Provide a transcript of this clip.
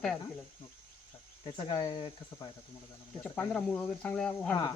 तयार केलं. ओके, चालेल. त्याचा काय कसं फायदा तुम्हाला झाला म्हणजे असं त्याच्या 15 मुळ वगैरे चांगल्या वाढतात.